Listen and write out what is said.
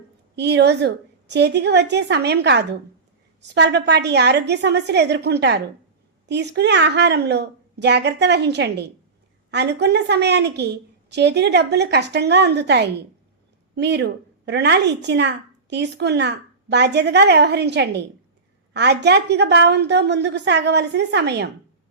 ఈరోజు చేతికి వచ్చే సమయం కాదు. స్వల్పపాటి ఆరోగ్య సమస్యలు ఎదుర్కొంటారు. తీసుకునే ఆహారంలో జాగ్రత్త వహించండి. అనుకున్న సమయానికి చేతికి డబ్బులు కష్టంగా అందుతాయి. మీరు రుణాలు ఇచ్చినా తీసుకున్నా బాధ్యతగా వ్యవహరించండి. ఆధ్యాత్మిక భావంతో ముందుకు సాగవలసిన సమయం.